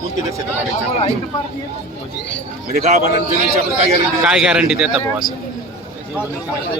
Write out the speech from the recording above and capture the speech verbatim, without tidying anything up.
कोणती दक्षता पाळायची आपण? म्हणजे गाभण आणि जनीची आपण काय गॅरंटी? काय गॅरंटी देता भाऊ असं?